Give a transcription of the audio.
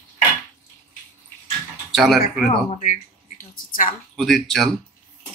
চাল অ্যাড করে দাও। আমাদের এটা হচ্ছে চাল, খুদির চাল।